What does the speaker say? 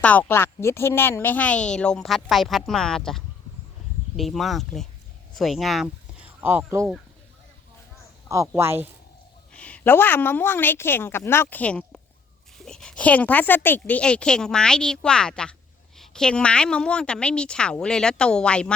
ตอกหลักยึดให้แน่นไม่ให้ลมพัดไปพัดมาจ้ะ ดีมากเลย สวยงาม ออกลูก ออกไว ระหว่างมะม่วงในเข่งกับนอกเข่ง เข่งพลาสติกดีเอยเข่งไม้ดีกว่าจ้ะ เข่งไม้มะม่วงแต่ไม่มีเฉาเลยแล้วโตไวมาก